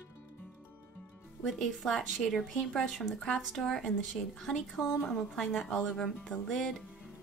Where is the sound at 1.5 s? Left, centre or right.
Centre.